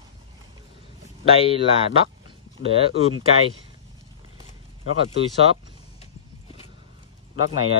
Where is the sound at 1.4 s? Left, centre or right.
Centre.